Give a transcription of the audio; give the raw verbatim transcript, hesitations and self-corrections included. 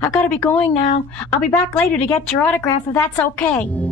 I've got to be going now. I'll be back later to get your autograph if that's okay.